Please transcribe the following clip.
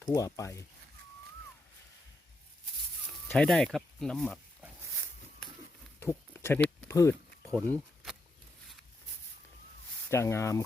ทั่วไป ใช้ได้ครับน้ำหมัก ทุกชนิดพืชผล จะงาม